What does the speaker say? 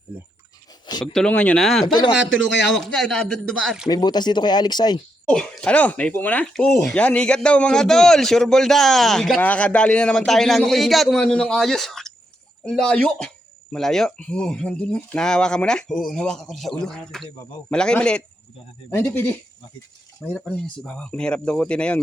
Pagtulungan nyo na. Paano nga tulungan hawak niya? Nandun dumaan. May butas dito kay Alex ay. Ano? Naipo mo na? Oo. Yan, igat daw mga tol. Sure ball na. Igat. Makakadali na naman tayo ng igat. Kumano ng ayos. Ang layo. Malayo. Oo, nandun na. Nahawakan mo na? Oo, nahawakan ko na sa ulo. Malaki, maliit. Ay, hindi pwede. Bakit? Mahirap ano yun si Babaw. Mahirap dukutin na yon.